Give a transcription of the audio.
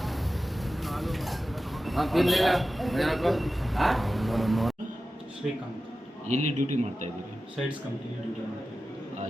ಶ್ರೀಕಾಂತ್. ಎಲ್ಲಿ ಡ್ಯೂಟಿ ಮಾಡ್ತಾ ಇದ್ದೀರಿ? Sides company duty ಮಾಡ್ತಾ ಇದ್ದೀನಿ.